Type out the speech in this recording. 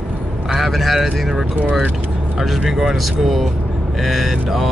I haven't had anything to record. I've just been going to school and